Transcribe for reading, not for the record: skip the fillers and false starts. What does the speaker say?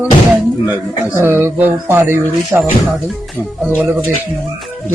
ഉണ്ടായിരുന്നു. ഇപ്പോൾ പാലയൂര്, ചാവക്കാട്, അതുപോലെ പ്രദേശങ്ങളിൽ.